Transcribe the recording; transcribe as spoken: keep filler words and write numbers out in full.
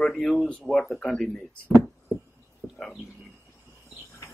Produce what the country needs. Um,